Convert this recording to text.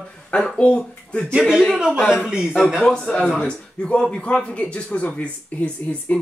And all the Yeah, but you don't know what level he's in crossovers. You can't forget just because of his.